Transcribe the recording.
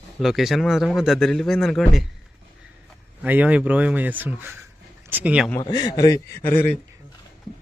Location మాత్రం దద్దరిల్లిపోయింది అనుకోండి. అయ్యో, ఈ బ్రో ఏమో చేస్తుండు. ఛీ, అమ్మ, అరే అరే అరే.